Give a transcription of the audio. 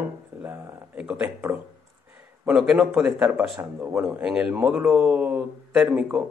La Ecotec Pro. Bueno, ¿qué nos puede estar pasando? Bueno, en el módulo térmico